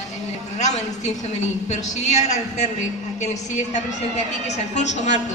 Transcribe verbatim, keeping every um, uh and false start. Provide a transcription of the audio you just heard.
En el programa en STEAM Femení, pero sí agradecerle a quienes sí está presente aquí, que es Alfonso Martos.